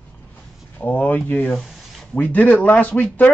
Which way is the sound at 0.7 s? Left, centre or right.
Centre.